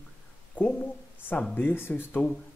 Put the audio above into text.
Como saber se eu estou